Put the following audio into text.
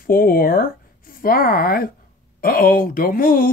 4, 5. Uh-oh, don't move.